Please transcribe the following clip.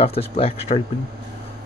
Off this black striping.